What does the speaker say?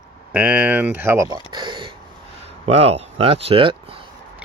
And Hellebuyck. Well, that's it.